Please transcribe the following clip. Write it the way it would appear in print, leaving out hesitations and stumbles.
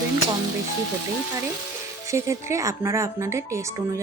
কম বেশি হতেই পারে, সেক্ষেত্রে আপনারা আপনাদের টেস্ট অনুযায়ী।